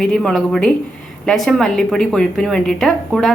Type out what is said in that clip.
മുളക് പൊടി, ലേശം മല്ലിപ്പൊടി കൊഴുപ്പിന് വേണ്ടിയിട്ട്. കൂടാതെ